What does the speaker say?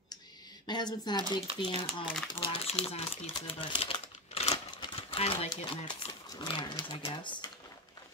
My husband's not a big fan of a lot of cheese on his pizza, but I like it, and that's what matters, I guess.